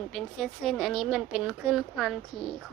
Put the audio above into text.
เป็นเส้นๆ อันนี้มันเป็นคลื่นความถี่